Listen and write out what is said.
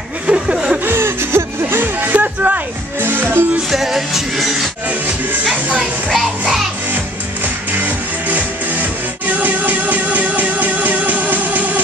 That's right. Who's that chick? I'm going crazy!